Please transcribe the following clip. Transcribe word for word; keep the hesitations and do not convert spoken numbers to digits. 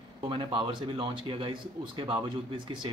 तो मैंने पावर से भी लॉन्च किया गाइस, उसके बावजूद भी इसकी।